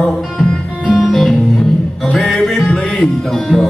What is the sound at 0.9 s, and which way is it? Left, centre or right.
Music, centre.